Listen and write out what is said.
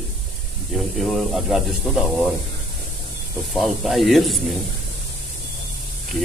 Eu agradeço toda hora. Eu falo para eles mesmo. Que